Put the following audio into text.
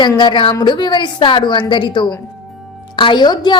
విధంగా రాముడు వివరిస్తాడు అందరితో. అయోధ్య.